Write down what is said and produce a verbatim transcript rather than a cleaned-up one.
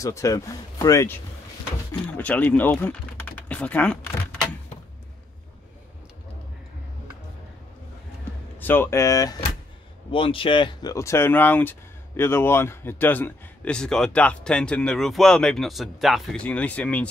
Isoterm fridge, which I'll even open if I can. So uh, one chair that'll turn round, the other one it doesn't. This has got a daft tent in the roof. Well, maybe not so daft, because you know, at least it means